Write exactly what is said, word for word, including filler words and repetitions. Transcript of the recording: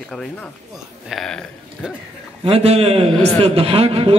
هذا الأستاذ ضحاك هو.